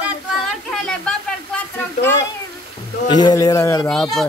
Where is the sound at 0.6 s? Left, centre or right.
Centre.